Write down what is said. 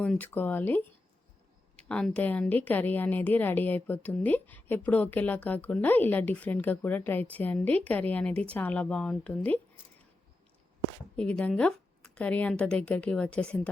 ఉంచుకోవాలి. అంతే అండి, కర్రీ అనేది రెడీ అయిపోతుంది. ఎప్పుడు ఒకేలా కాకుండా ఇలా డిఫరెంట్గా కూడా ట్రై చేయండి. కర్రీ అనేది చాలా బాగుంటుంది. ఈ విధంగా కర్రీ అంత దగ్గరికి వచ్చేసిన.